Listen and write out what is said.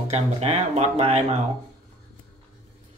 កាមេរ៉ាបត់បែរមក។